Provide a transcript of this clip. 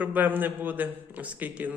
Проблем не буде, оскільки.